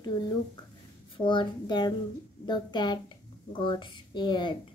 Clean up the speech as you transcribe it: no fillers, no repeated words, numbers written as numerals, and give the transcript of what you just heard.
To look for them. The cat got scared.